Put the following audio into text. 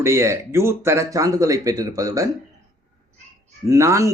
You தரச் சான்றிதழை பெற்றிருப்பதுடன் 4.